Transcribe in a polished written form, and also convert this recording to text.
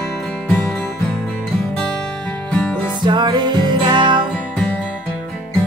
Well, it started out.